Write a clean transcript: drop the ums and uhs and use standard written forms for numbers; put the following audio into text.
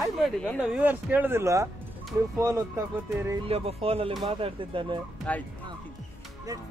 Hi ಮಾಡಿ, ನನ್ನ viewers ಕೇಳುದಿಲ್ಲ, ನೀವು ಫೋನ್ ಹೊತ್ತಾ ಕೂತೀರಿ, ಇಲ್ಲಿ ಒಬ್ಬ ಫೋನಲ್ಲಿ ಮಾತಾಡ್ತಿದ್ದಾನೆ. ಆಯ್ತು.